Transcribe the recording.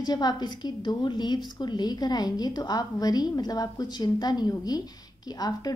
जब आप इसकी दो लीव्स को लेकर आएंगे तो आप वरी, मतलब आपको चिंता नहीं होगी कि आफ्टर।